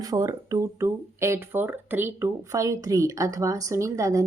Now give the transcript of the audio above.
422843253 अथवा सुनील दादा.